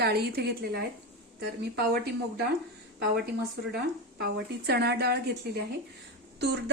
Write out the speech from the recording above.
डाळी इथे घेतलेल्या आहेत. तर मी पाववाटी मूग डाळ, पाववाटी मसूर डाळ, पाववाटी चणा डाळ घेतलेली आहे. तूर.